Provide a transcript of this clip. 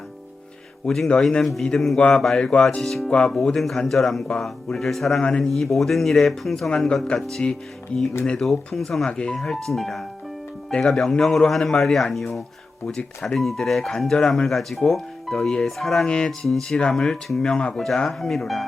오직 너희는 믿음과 말과 지식과 모든 간절함과 우리를 사랑하는 이 모든 일에 풍성한 것 같이 이 은혜도 풍성하게 할지니라. 내가 명령으로 하는 말이 아니요 오직 다른 이들의 간절함을 가지고 너희의 사랑의 진실함을 증명하고자 함이로라.